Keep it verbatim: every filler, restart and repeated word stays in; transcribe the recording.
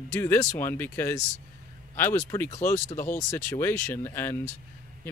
Do this one because I was pretty close to the whole situation, and, you